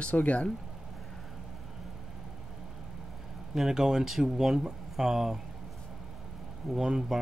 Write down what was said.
So again, I'm going to go into one bar.